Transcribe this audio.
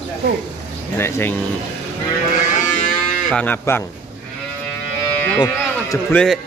Enek sing abang-abang. Oh, jebule.